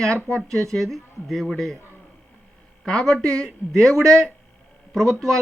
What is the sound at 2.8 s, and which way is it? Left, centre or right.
Speech, centre.